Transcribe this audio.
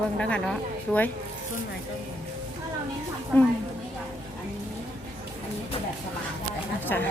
บิ่งนะคะเนาะสวย ต้นไม้ก็มี ถ้าเราเน้นความสบายคือไม่ใหญ่ อันนี้คือแบบสบายแต่ถ้า จ้ะ